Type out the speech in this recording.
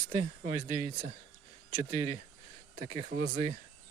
Ось дивіться, 4 таких лози.